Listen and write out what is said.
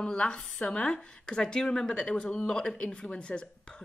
Last summer, because I do remember that there was a lot of influencers